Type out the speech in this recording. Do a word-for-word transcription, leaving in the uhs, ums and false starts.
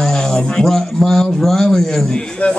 Uh, Miles Riley and.